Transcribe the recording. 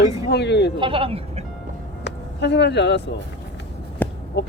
연습 환경에서. 살살한 사살하지 않았어.